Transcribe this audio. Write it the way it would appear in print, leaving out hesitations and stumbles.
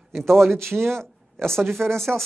Então ali tinha essa diferenciação.